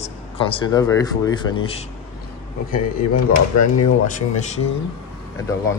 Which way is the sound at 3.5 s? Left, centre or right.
Left.